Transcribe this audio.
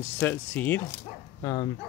Set seed.